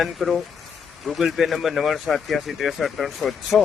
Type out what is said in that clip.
કરો. Google pay number 998863306.